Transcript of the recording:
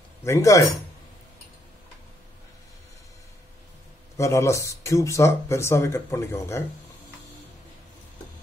வெங்காயம் நல்லா க்யூப்ஸாக பெருசாகவே கட் பண்ணிக்கோங்க.